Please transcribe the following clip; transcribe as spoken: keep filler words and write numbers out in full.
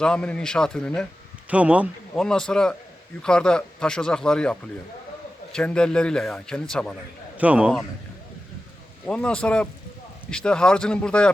Caminin inşaat önüne. Tamam. Ondan sonra yukarıda taş ocakları yapılıyor. Kendi elleriyle yani, kendi çabalarıyla. Tamam. Tamamen yani. Ondan sonra işte harcını burada.